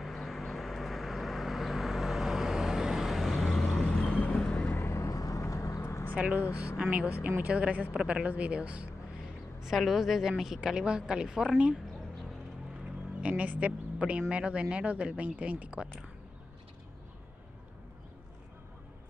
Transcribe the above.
Saludos amigos y muchas gracias por ver los videos. Saludos desde Mexicali, Baja California, en este 1 de enero del 2024.